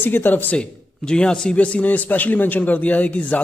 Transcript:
की तरफ से, जी हाँ, सीबीएसई ने स्पेशली मेंशन कर दिया है कि।